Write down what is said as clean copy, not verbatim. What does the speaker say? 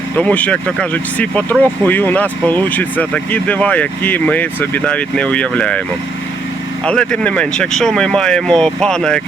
Тому що, як то кажуть, всі потроху, і у нас получаться такі дива, які ми собі навіть не уявляємо. Але тим не менш, якщо ми маємо пана, який